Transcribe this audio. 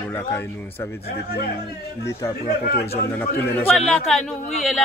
Nou lakay nou, sa vle di depi leta pran kontwòl zòn nan, n ap tounen nan zòn nan? Nou pral lakay nou wi, e.